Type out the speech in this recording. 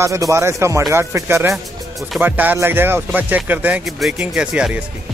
बाद में दोबारा इसका मडगार्ड फिट कर रहे हैं, उसके बाद टायर लग जाएगा, उसके बाद चेक करते हैं कि ब्रेकिंग कैसी आ रही है इसकी।